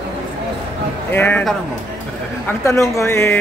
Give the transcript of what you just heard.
And Ano tanong mo? Ang tanong ko.